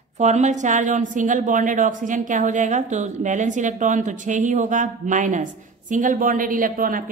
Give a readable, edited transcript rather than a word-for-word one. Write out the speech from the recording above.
Formal charge on single bonded oxygen क्या हो जाएगा, तो वैलेंस इलेक्ट्रॉन तो 6 ही होगा, minus single bonded electron आपके।